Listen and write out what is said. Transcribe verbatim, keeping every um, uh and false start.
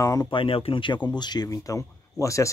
Lá no painel que não tinha combustível. Então o acesso